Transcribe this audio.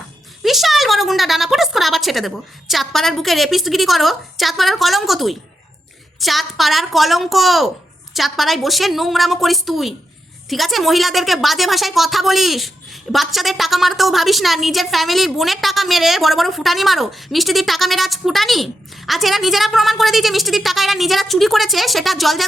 বিশাল বড় গুন্ডা, ডানা পটাশ করে আবার ছেটে দেবো। চাঁদপাড়ার বুকে রেপিস্টগিরি করো, চাঁদপাড়ার কলঙ্ক তুই, চাঁদপাড়ার কলঙ্ক। চাঁদপাড়ায় বসে নোংরামো করিস তুই, ঠিক আছে? মহিলাদেরকে বাজে ভাষায় কথা বলিস, বাচ্চাদের টাকা মারতেও ভাবিস না, নিজের ফ্যামিলির বোনের টাকা মেরে বড় বড় ফুটানি মারো। মিষ্টিদির টাকা মেরে আজ ফুটানি। আজ এরা নিজেরা প্রমাণ করে দিয়েছে মিষ্টিদির টাকা এরা নিজেরা চুরি করেছে, সেটা জল।